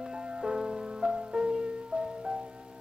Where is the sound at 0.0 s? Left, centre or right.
Centre.